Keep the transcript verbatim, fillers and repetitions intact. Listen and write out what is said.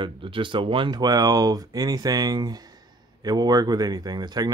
Just a one twelve, anything, it will work with anything. The technology.